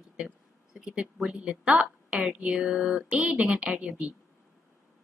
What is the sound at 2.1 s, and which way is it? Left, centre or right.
A woman's voice, centre.